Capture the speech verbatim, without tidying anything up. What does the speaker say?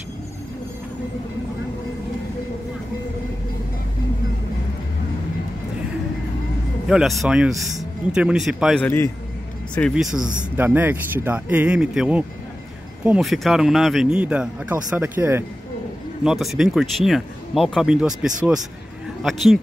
E olha só, hein, os intermunicipais ali, serviços da Next, da E M T U, como ficaram na avenida. A calçada aqui é, nota-se, bem curtinha, mal cabem duas pessoas. Aqui em